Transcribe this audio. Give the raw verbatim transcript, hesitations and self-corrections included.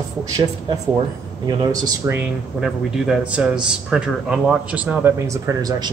Shift F four, and you'll notice the screen, whenever we do that, it says printer unlocked just now. That means the printer is actually